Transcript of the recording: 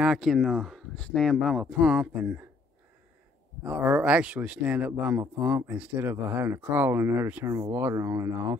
I can stand by my pump or actually stand up by my pump instead of having to crawl in there to turn my water on and off.